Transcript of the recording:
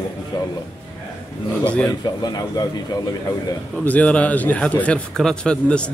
ان شاء الله. مزيان. ان شاء الله نعاودوا ان شاء الله بحول الله. مزيان، راه أجنحة الخير فكرات في هاد الناس.